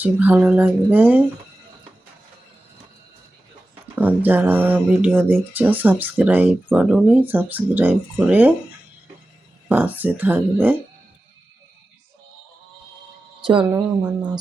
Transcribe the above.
ভালো লাগবে। আর যারা ভিডিও দেখছো, সাবস্ক্রাইব করোনি, সাবস্ক্রাইব করে পাশে থাকবে। চলো আমার।